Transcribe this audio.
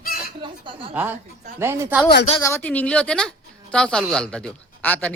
हा, नाही नाही, चालू झालता जेव्हा ते निघले होते ना, तेव्हा चालू झालता तो. आता.